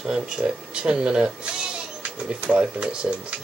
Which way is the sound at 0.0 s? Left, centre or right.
Right.